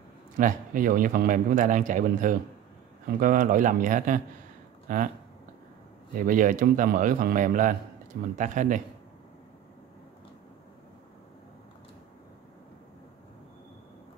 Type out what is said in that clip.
Đây, ví dụ như phần mềm chúng ta đang chạy bình thường, không có lỗi lầm gì hết á. Đó. Thì bây giờ chúng ta mở cái phần mềm lên, cho mình tắt hết đi.